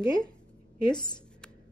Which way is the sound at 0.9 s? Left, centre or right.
Centre.